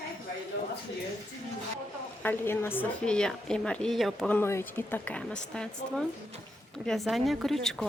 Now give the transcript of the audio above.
Аліна, Софія і Марія опанують і таке мистецтво. В'язання крючком.